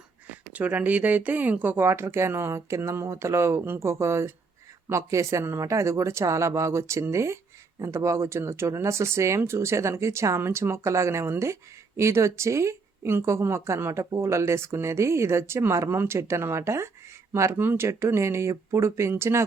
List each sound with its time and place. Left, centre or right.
0.5 s speech: centre